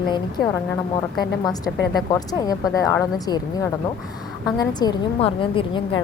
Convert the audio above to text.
എനിക്ക് ഉറങ്ങണം, ഉറക്കം എന്റെ മസ്റ്റപ്പിന്. കുറച്ച് കഴിഞ്ഞപ്പോൾ അത് ആളൊന്ന് ചെരിഞ്ഞ് കിടന്നു. അങ്ങനെ ചെരിഞ്ഞും മറിഞ്ഞും തിരിഞ്ഞും.